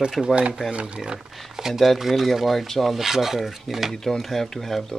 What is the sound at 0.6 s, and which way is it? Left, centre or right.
Speech, right.